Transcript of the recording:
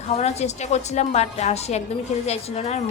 খাওয়ানোর চেষ্টা করছিলাম, বাট আরশি একদমই খেতে চাইছিল না। আর